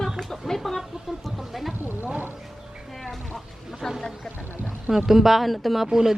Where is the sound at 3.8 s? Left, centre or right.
Centre.